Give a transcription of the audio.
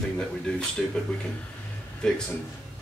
Thing that we do stupid, we can fix and